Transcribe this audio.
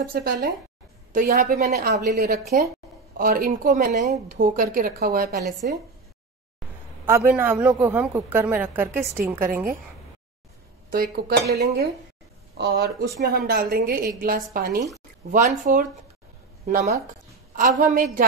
सबसे पहले। तो यहाँ पे मैंने आंवले ले रखे हैं और इनको मैंने धो करके रखा हुआ है पहले से। अब इन आंवलों को हम कुकर में रख करके स्टीम करेंगे। तो एक कुकर ले लेंगे और उसमें हम डाल देंगे 1 गिलास पानी, 1/4 नमक। अब हम एक